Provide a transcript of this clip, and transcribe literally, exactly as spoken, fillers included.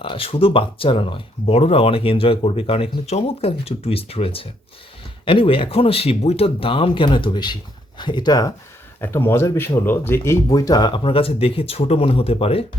শুধু বাচ্চারা নয়, বড়রা অনেক এনজয় করবে, কারণ এখানে চমৎকার কিছু টুইস্ট রয়েছে। এনিওয়ে, এখন আসি বইটার দাম কেন এত বেশি। এটা একটা মজার বিষয় হলো যে এই বইটা আপনার কাছে দেখে ছোট মনে হতে পারে।